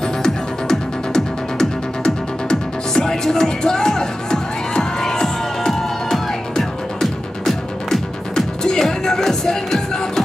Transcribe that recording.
Seid ihr noch da? Die Hände bis hinten.